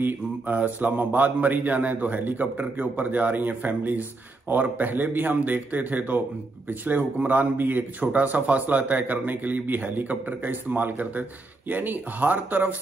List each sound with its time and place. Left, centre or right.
0.5 s a man's voice: right
7.2 s a man's voice: right